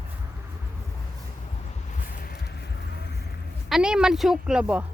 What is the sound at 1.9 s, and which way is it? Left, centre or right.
Vehicle, left.